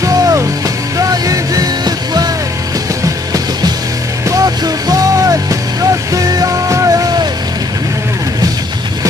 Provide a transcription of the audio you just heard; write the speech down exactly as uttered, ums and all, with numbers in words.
The easiest way. Sponsored by the C I A.